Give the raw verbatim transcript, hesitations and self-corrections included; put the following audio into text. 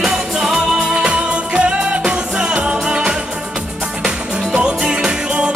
Longtemps que vos hommes continueront.